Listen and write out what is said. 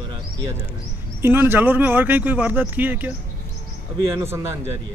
द्वारा किया जा रहा है। इन्होंने जालोर में और कहीं कोई वारदात की है क्या? अभी अनुसंधान जारी है।